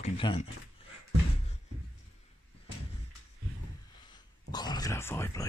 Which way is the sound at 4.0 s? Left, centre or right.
Centre.